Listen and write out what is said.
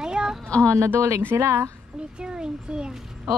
Oh, naduling sila. Naduling sila.